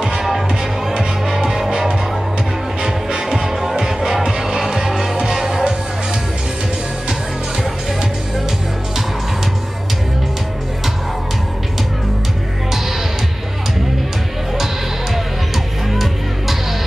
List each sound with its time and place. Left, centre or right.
0.0 s music: centre
3.3 s music: centre
15.5 s music: centre